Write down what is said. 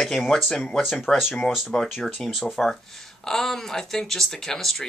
Game, what's impressed you most about your team so far? I think just the chemistry.